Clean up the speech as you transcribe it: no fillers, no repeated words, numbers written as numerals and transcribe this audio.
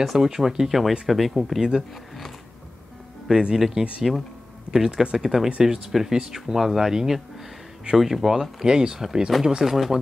Essa última aqui, que é uma isca bem comprida, presilha aqui em cima. Acredito que essa aqui também seja de superfície, tipo uma zarinha. Show de bola. E é isso, rapaz. Onde vocês vão encontrar